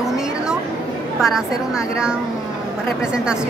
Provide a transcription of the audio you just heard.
Unirnos para hacer una gran representación.